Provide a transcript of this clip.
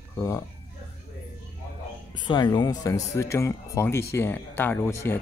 和蒜蓉粉丝蒸皇帝蟹、大肉蟹。